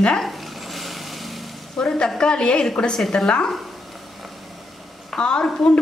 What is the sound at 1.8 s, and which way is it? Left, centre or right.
A woman's voice, centre.